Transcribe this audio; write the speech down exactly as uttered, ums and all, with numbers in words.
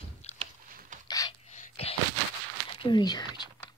Okay, I have to recharge.